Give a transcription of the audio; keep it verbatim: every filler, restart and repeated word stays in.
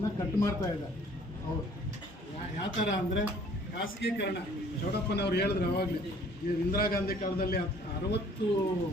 Cut ಮಾಡ್ತಾ ಇದ್ದಾರೆ ಅವರು. ಯಾವ ಥರ ಅಂದರೆ ಖಾಸಗೀಕರಣ. ಚೌಡಪ್ಪನವ್ರು ಹೇಳಿದ್ರು ಅವಾಗಲೇ, ಈ ಇಂದಿರಾ ಗಾಂಧಿ ಕಾಲದಲ್ಲಿ ಅರವತ್ತು.